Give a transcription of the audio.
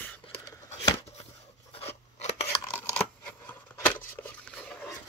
(no speech)